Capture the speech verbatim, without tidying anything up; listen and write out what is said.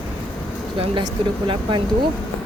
sembilan belas ke dua puluh lapan tu.